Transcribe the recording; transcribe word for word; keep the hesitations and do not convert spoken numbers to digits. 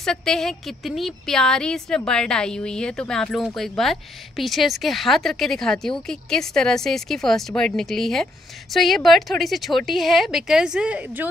सकते हैं कितनी प्यारी इसमें बर्ड आई हुई है। तो मैं आप लोगों को एक बार पीछे इसके हाथ रख के दिखाती हूँ कि किस तरह से इसकी फर्स्ट बर्ड निकली है। सो, ये बर्ड थोड़ी सी छोटी है because जो।